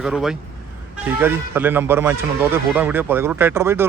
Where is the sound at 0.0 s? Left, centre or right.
Centre.